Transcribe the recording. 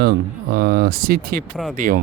시티 프라디움.